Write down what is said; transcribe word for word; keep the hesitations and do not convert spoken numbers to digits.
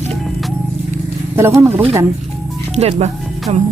แต่ละคนมันก็บ่คือกัน เด็ดบ่ทำ